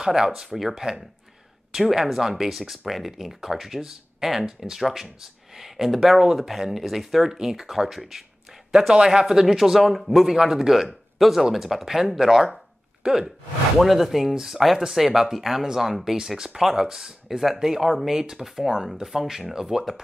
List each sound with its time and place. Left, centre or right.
0.0 s speech: centre
8.7 s speech: centre
13.0 s a sound: centre
13.7 s speech: centre